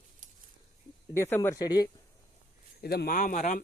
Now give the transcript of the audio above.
December செடி, இது மாமரம்.